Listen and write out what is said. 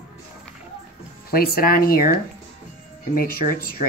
Place it on here and make sure it's straight.